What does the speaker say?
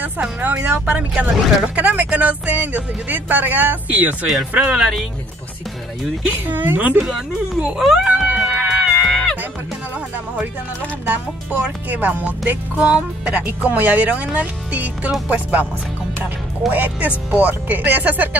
A un nuevo video para mi canal. Y para los que no me conocen, yo soy Judith Vargas. Y yo soy Alfredo Larín, el esposito de la Judy. ¡No ando el anillo! ¿Saben por qué no los andamos? Ahorita no los andamos porque vamos de compra. Y como ya vieron en el título, pues vamos a comprar cohetes porque ya se acerca